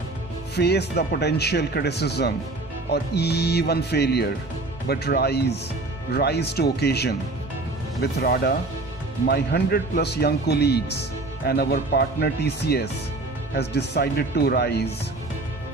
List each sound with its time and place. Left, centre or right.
0.6 s speech: left